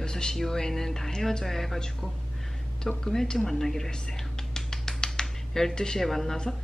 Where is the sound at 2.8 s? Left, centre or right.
Centre.